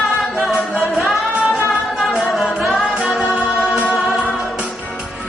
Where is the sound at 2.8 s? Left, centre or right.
Centre.